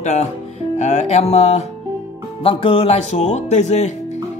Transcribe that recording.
Em vang cơ lai số TG.